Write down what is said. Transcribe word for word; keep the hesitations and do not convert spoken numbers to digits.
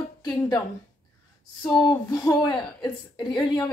Kingdom. So वो it's really.